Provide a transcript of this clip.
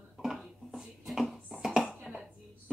Dans les boutiques, 6 Canadiens.